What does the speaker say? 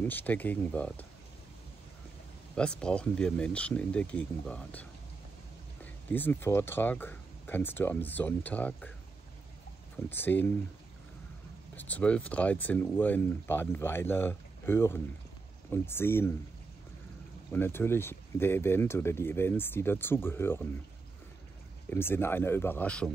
Mensch der Gegenwart. Was brauchen wir Menschen in der Gegenwart? Diesen Vortrag kannst du am Sonntag von 10 bis 12, 13 Uhr in Badenweiler hören und sehen. Und natürlich der Event oder die Events, die dazugehören, im Sinne einer Überraschung.